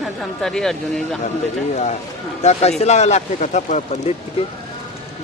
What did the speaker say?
धमतरी अर्जुनी। धमतरी। त कैसे लागथे कथा पंडित के?